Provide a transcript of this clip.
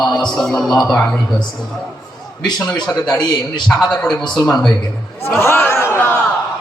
সাল্লাল্লাহু আলাইহি ওয়াসাল্লাম। বিশ্বনবীর সাথে দাঁড়িয়ে উনি শাহাদা পড়ে মুসলমান হয়ে গেলেন।